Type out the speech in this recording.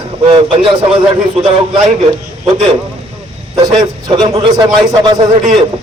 बंजारा समाजासाठी सुधारक नाही होते. तसेच छगन भुजबळ साहेब माई समाजासाठी आहेत.